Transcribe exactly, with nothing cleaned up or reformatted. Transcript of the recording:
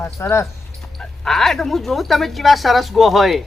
સરસ. હા, એ તો હું જોઉં તમે કેવા સરસ ગો હોય.